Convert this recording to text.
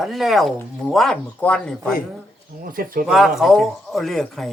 ฝันแล้วมื้อวานมื้อก่อนนี่ฝัน โอ้สดๆ ว่าเขาเอาเลขให้